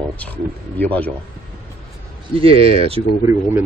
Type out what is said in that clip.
참 위험하죠. 이게 지금 그리고 보면.